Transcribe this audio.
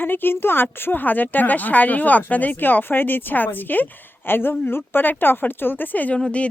এখানে কিন্তু 800-1000 টাকা শাড়িও আপনাদেরকে অফারে দিচ্ছে আজকে। একদম লুটপাট একটা অফার চলতেছে, এই জন্য দিয়ে।